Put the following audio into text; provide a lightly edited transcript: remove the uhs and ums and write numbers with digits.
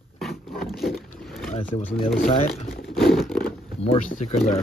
Alright, so what's on the other side? More stickers that are